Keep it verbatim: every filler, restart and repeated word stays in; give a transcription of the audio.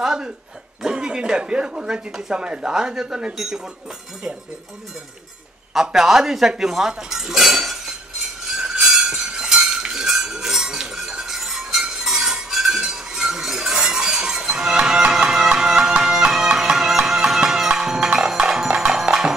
ಅದು ಒಂಜಿ ಗಿಂಡ ಪೇರು ಕೊರು ನಂಚಿತಿ ಸಮಯ ದಾನದ ನಂಚಿತಿ ಕೊಡ್ತು ಅಪ್ಪೆ ಆದಿಶಕ್ತಿ ಮಹಾತ.